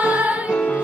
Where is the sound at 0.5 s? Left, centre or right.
Left.